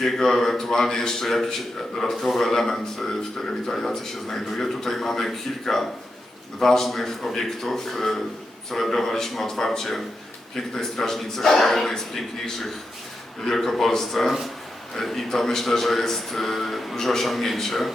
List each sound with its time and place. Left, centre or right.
0.0 s a man's voice: centre
13.4 s a man's voice: centre